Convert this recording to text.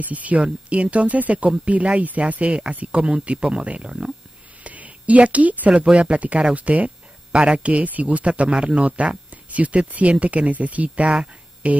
Decisión. Y entonces se compila y se hace así como un tipo modelo, ¿no? Y aquí se los voy a platicar a usted para que si gusta tomar nota, si usted siente que necesita